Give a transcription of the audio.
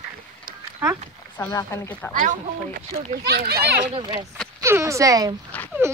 Huh? So I'm not gonna get that I don't hold children's hands. I hold a wrist. Same.